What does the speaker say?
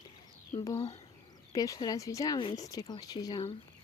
Bo pierwszy raz widziałam, więc z ciekawości wzięłam.